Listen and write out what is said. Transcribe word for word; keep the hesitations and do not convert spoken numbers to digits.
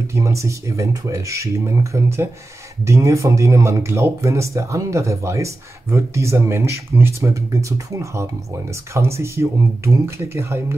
Die man sich eventuell schämen könnte. Dinge, von denen man glaubt, wenn es der andere weiß, wird dieser Mensch nichts mehr mit mir zu tun haben wollen. Es kann sich hier um dunkle Geheimnisse